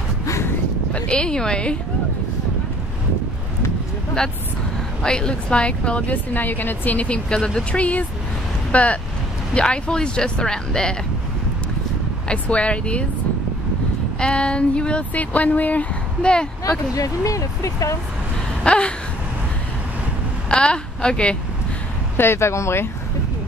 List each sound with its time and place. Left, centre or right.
0.9 s speech: left
5.0 s speech: centre; by 7.2 s left
7.2 s speech: centre
12.3 s speech: left
14.2 s speech: left
16.2 s speech: centre
17.2 s speech: left
18.6 s a sound: left
20.4 s a woman's voice: centre
22.1 s speech: left